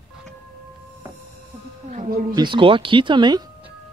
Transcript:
Piscou aqui também.